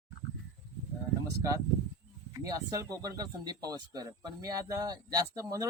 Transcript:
नमस्कार, मी अस्सल कोकणकर संदीप पावसकर, पण मी आता जास्त मनोरंजन.